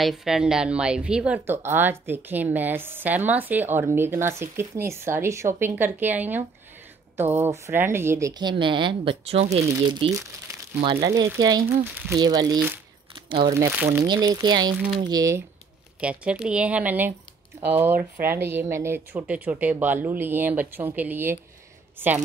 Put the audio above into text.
My friend and my viewer, तो आज देखें मैं सैमा से और मेघना से कितनी सारी शॉपिंग करके आई हूँ। तो फ्रेंड ये देखें मैं बच्चों के लिए भी माला लेके आई हूँ ये वाली, और मैं पोनियाँ लेके आई हूँ, ये कैचर लिए हैं मैंने। और फ्रेंड ये मैंने छोटे छोटे बालू लिए हैं बच्चों के लिए। सैमा।